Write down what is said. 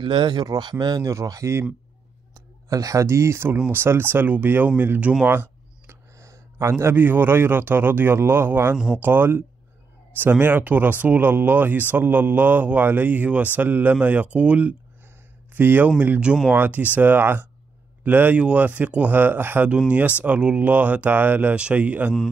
الله الرحمن الرحيم. الحديث المسلسل بيوم الجمعة. عن أبي هريرة رضي الله عنه قال: سمعت رسول الله صلى الله عليه وسلم يقول: في يوم الجمعة ساعة لا يوافقها أحد يسأل الله تعالى شيئا.